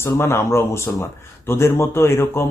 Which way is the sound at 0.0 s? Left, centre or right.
Left.